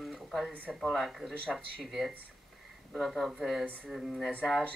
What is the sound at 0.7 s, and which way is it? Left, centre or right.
Speech, centre.